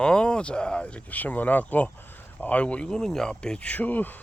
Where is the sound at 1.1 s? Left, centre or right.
Left.